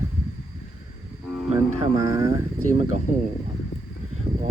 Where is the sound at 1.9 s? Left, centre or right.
Centre.